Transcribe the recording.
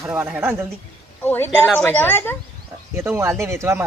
હરવાના હેડો ને જલ્દી. કેટલા ઓળી દવાખાનામાં પૈસા? જવાના હતા? એ તો હું હાલ દે વેચવામાં.